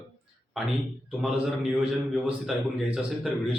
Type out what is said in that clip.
आणि तुम्हाला जर नियोजन व्यवस्थित ऐकून घ्यायचं असेल तर व्हिडिओ.